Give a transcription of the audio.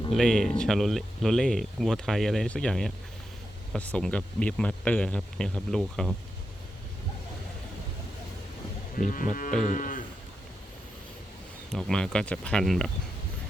เล่ชาโลเล่โลเล่วัวไทยอะไรสักอย่างเนี้ย ผสมกับบีฟมาสเตอร์ครับเนี่ยครับลูกเขา บีฟมาสเตอร์ ออกมาก็จะพันแบบ